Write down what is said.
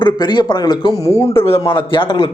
பெரிய படங்களுக்கும் மூன்று விதமான தியேட்டர்களுக்கும்.